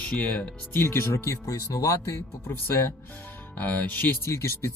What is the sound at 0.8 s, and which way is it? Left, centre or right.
Speech, left.